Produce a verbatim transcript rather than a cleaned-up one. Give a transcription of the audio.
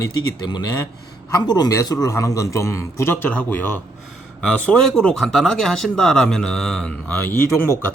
뛰기 때문에 함부로 매수를 하는 건 좀 부적절하고요. 어, 소액으로 간단하게 하신다라면은 어, 이 종목 같은